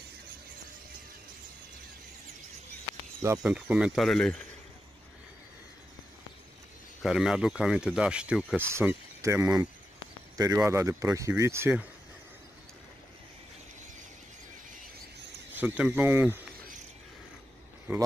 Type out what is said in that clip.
Da, pentru comentariile care mi-aduc aminte, da, știu că suntem în perioada de prohibiție. Suntem pe un